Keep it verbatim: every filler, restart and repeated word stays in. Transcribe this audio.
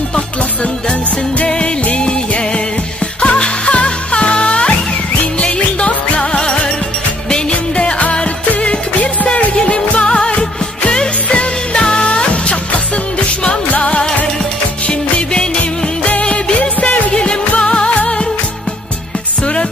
Patlasın dönsün deliye. Ha ha ha. Dinleyin dostlar, benim de artık bir sevgilim var. Hırsından çatlasın düşmanlar. Şimdi benim de bir sevgilim var. Surat.